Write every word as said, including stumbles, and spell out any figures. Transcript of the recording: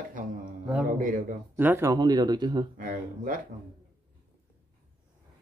Không, không đâu đi được đâu. Lết không, không đi đâu được chứ hả? Ừ, lết không.